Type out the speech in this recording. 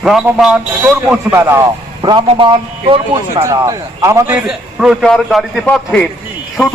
ভ্রাম্যমাণ তরমুজ মেলা, ভ্রাম্যমাণ তরমুজ মেলা আমাদের প্রচার গাড়িতে পাচ্ছেন। শুধু।